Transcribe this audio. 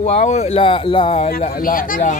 Wow, la.